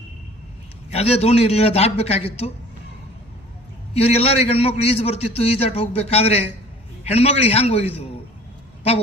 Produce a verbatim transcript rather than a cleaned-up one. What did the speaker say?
ಯಾವುದೇ ದೋಣಿ ಇರಲಿಲ್ಲ, ದಾಟಬೇಕಾಗಿತ್ತು. ಇವರಿಗೆಲ್ಲರಿಗೆ ಹೆಣ್ಮಕ್ಳು ಈಜು ಬರ್ತಿತ್ತು. ಈಜಾಟ ಹೋಗಬೇಕಾದ್ರೆ ಹೆಣ್ಮಕ್ಳಿಗೆ ಹೆಂಗೆ ಹೋಗಿದ್ವು ಪಾಪ.